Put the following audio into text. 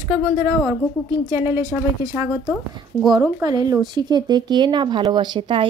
নমস্কার বন্ধুরা, অর্ঘ্য কুকিং চ্যানেলে সবাইকে স্বাগত। গরমকালে লস্যি খেতে কে না ভালোবাসে, তাই।